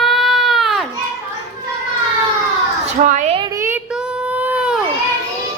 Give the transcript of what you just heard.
ছয়ে ঋতু।